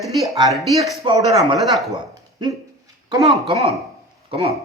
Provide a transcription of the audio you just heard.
RDX powder आम्हाला दाखवा. Come on, come on, come on.